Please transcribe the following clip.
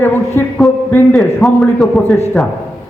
এবং শিক্ষকবৃন্দের সম্মিলিত প্রচেষ্টা।